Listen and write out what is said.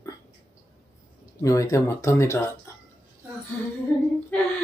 నువ్వైతే మొత్తం తింటా.